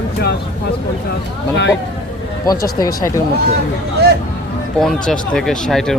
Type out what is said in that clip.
মানে 50 থেকে 60-এর মধ্যে, 50 থেকে 60-এর।